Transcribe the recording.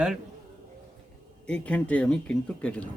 আর এইখানটায় আমি কিন্তু কেটে দেবো।